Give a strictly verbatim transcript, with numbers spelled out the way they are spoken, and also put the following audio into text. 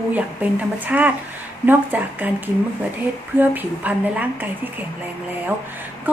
อย่างเป็นธรรมชาติ นอกจากการกินมะเขือเทศเพื่อผิวพรรณและร่างกายที่แข็งแรงแล้ว ก็